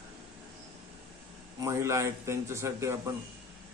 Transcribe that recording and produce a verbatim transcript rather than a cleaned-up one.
महिला आहेत, त्यांच्यासाठी आपण.